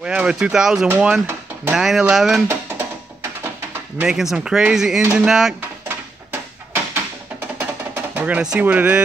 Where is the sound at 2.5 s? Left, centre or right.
Right.